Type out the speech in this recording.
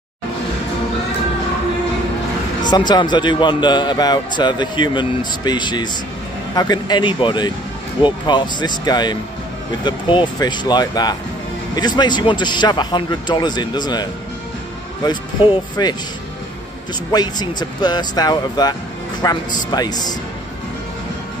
Sometimes I do wonder about the human species. How can anybody walk past this game with the poor fish like that? It just makes you want to shove $100 in, doesn't it? Those poor fish just waiting to burst out of that cramped space.